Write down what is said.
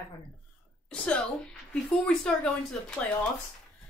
So, before we start going to the playoffs,